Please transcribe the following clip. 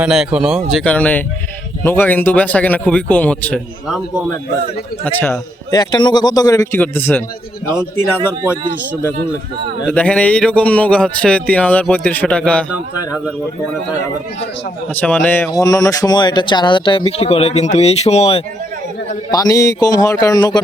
হয় না এখনো, যে কারণে নৌকা কিন্তু বেচা কেনা খুবই কম হচ্ছে। দাম কম একবারে। আচ্ছা, এই একটা নৌকা কত করে বিক্রি করতেছেন? এখন 3000 3500 বেতন লাগতেছে। তো দেখেন এইরকম নৌকা হচ্ছে 3000 3500 টাকা। দাম 4000, বর্তমানে 4000। আচ্ছা, মানে অন্যান্য সময় এটা 4000 টাকা বিক্রি করে, কিন্তু এই সময় পানি কম হওয়ার কারণে নৌকা।